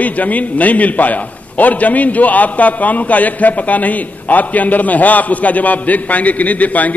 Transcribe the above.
जमीन नहीं मिल पाया। और जमीन जो आपका कानून का एक्ट है, पता नहीं आपके अंदर में है, आप उसका जवाब दे पाएंगे कि नहीं दे पाएंगे।